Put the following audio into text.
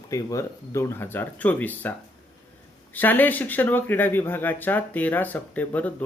September 2024चा. शालेय शिक्षण व क्रीडा विभागाच्या 13 सप्टेंबर.